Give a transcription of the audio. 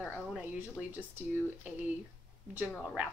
Their own. I usually just do a general wrap.